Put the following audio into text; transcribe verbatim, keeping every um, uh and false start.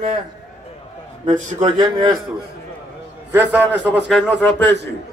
Με τις οικογένειές τους. Δεν θα είναι στο πασχαλινό τραπέζι.